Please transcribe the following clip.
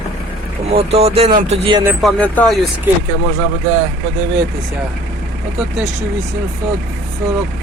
По мотогодинам тоді я не пам'ятаю, скільки, можна буде подивитися. Ото 1840.